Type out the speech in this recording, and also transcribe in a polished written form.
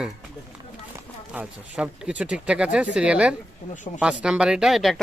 আচ্ছা, সব কিছু ঠিকঠাক আছে সিরিয়ালের। কোনো সমস্যা। 5 নাম্বার এটা, এটা একটা।